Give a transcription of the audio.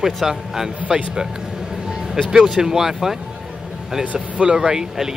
Twitter and Facebook. There's built-in Wi-Fi and it's a full array LED.